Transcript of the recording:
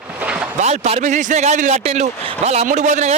వాళ్ళు పర్మిషన్ ఇచ్చినా కాదు వీళ్ళు కట్టిండ్లు, వాళ్ళు అమ్ముడు పోతున్నా.